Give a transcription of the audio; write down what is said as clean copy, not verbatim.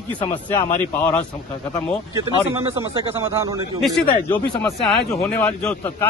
की समस्या हमारी पावर हाउस खत्म हो। कितने समय में समस्या का समाधान होने की निश्चित है, जो भी समस्या है जो होने वाली, जो तत्काल।